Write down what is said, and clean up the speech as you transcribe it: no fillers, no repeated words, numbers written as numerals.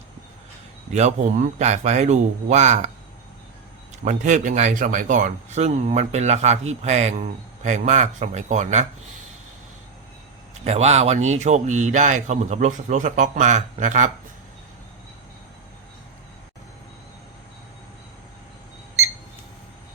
เดี๋ยวผมจ่ายไฟให้ดูว่า มันเทพยังไงสมัยก่อน ซึ่งมันเป็นราคาที่แพงแพงมากสมัยก่อนนะ แต่ว่าวันนี้โชคดีได้เขาเหมือนกับลดสต็อกมานะครับ